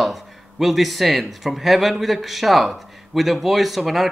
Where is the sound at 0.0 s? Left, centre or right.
Centre.